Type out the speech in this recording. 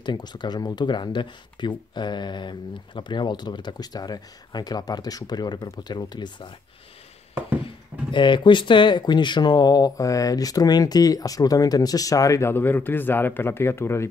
In questo caso è molto grande, più la prima volta dovrete acquistare anche la parte superiore per poterlo utilizzare. Questi quindi sono gli strumenti assolutamente necessari da dover utilizzare per la piegatura di